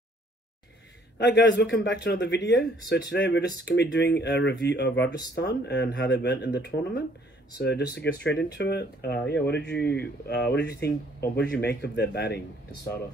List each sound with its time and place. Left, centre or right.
1.1 s speech: left